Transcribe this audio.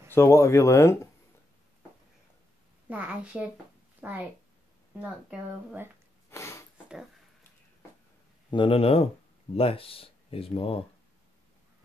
So what have you learnt? That I should, like, not go over stuff. No, no, no. Less is more.